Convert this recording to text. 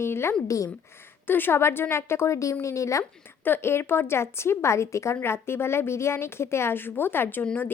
নিলাম ডিম। তো সবার জন্য একটা করে ডিম নিয়ে নিলাম। তো এরপর যাচ্ছি বাড়িতে, কারণ রাত্রিবেলায় বিরিয়ানি খেতে আসবো, তার জন্য।